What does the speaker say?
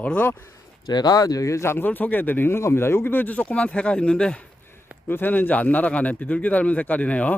그래서 제가 여기 장소를 소개해 드리는 겁니다. 여기도 이제 조그만 새가 있는데 요새는 이제 안 날아가네. 비둘기 닮은 색깔이네요.